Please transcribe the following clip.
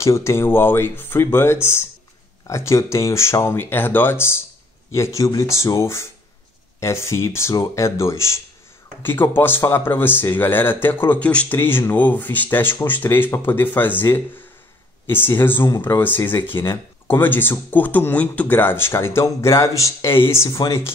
Aqui eu tenho o Huawei FreeBuds, aqui eu tenho o Xiaomi AirDots e aqui o Blitzwolf FYE2. O que que eu posso falar para vocês, galera? Até coloquei os três de novo, fiz teste com os três para poder fazer esse resumo para vocês aqui, né? Como eu disse, eu curto muito graves, cara. Então, graves é esse fone aqui.